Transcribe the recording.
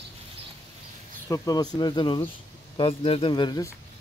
Su toplaması nereden olur? Gaz nereden verilir?